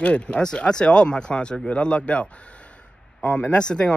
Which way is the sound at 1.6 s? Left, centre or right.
Left.